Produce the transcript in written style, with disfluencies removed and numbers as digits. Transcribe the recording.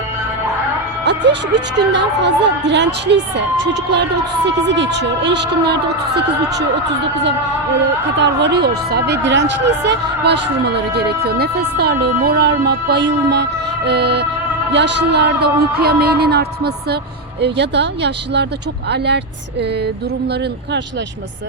Ateş 3 günden fazla dirençliyse, çocuklarda 38'i geçiyor, erişkinlerde 38,3'ü 39'a kadar varıyorsa ve dirençliyse başvurmaları gerekiyor. Nefes darlığı, morarma, bayılma, yaşlılarda uykuya meylin artması ya da yaşlılarda çok alert durumların karşılaşması.